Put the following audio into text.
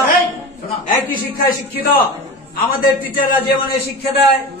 একই শিক্ষায় শিক্ষিত। আমাদের টিচাররা যে মানে শিক্ষা দেয়।